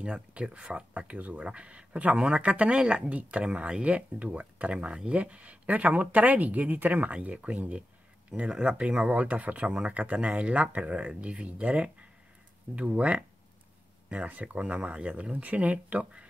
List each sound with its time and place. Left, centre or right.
0.0 s speech: right